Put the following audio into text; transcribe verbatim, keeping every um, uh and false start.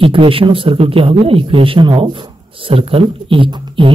Equation of circle क्या हो गया? Equation of circle is.